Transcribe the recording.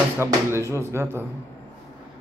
Cablurile jos, gata.